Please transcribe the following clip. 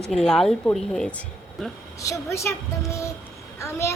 আজকে লাল পরি হয়েছে। শুভ সপ্তমী। আমি।